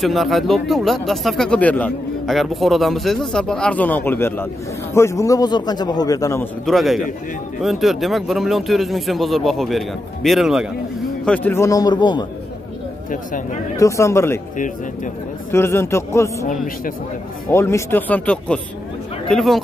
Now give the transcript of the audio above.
So'm narx aytilyapti, ular доставка qilib beriladi. Agar Buxorodan bo'lsangiz, sal arzon ham qilib beriladi. Xo'sh, bunga bozor qancha baho berdi ana bunisiga? Duragayga. 14, demak 1 million 400 ming so'm bozor baho bergan. Berilmagan. Xo'sh, telefon nomeri bormi? 91. 91lik. 419. 419. 60 99. 60 99. Telefon.